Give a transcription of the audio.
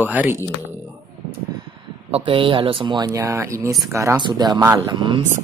Hari ini. Oke, halo semuanya. Ini sekarang sudah malam.